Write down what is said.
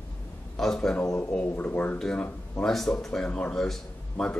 I was playing all over the world doing it. When I stopped playing hard house, my